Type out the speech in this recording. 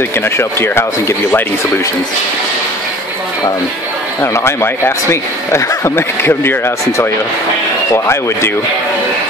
Gonna show up to your house and give you lighting solutions. I don't know, I might. Ask me. I might come to your house and tell you what I would do.